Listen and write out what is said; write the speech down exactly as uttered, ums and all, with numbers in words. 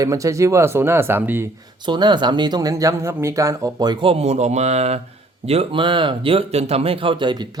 มันใช้ชื่อว่า Sonar สาม ดี Sonar สาม ดี ต้องเน้นย้ำครับ มีการออกปล่อยข้อมูลออกมาเยอะมาก เยอะจนทำให้เข้าใจผิดพลาด